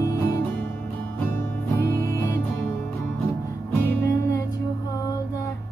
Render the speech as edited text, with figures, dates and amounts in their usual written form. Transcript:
Feed you, even let you hold her.